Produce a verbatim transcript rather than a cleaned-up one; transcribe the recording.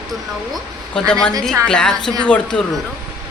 కొంతమంది claps B కొడుతుర్రు.